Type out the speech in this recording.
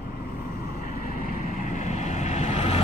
(no speech)